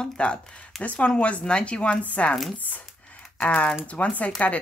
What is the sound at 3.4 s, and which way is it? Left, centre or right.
Speech, centre.